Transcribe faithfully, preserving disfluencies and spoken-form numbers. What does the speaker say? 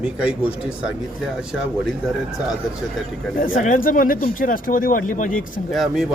मी काही गोष्टी सांगितल्या, अशा वडीलधाऱ्यांचा आदर्श त्या ठिकाणी घ्या. सगळ्यांचं म्हणणं आहे तुमची राष्ट्रवादी वाढली पाहिजे एक संघ. हे आम्ही.